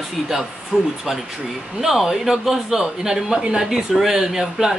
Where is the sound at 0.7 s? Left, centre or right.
Right.